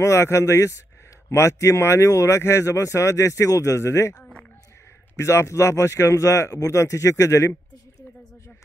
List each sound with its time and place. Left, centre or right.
0.0 s speech: left
4.2 s a sound: centre
5.1 s speech: left